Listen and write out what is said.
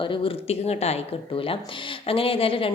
ഒരു വൃത്തിക്ക് ഇങ്ങോട്ടായി കിട്ടൂല. അങ്ങനെ ഏതായാലും.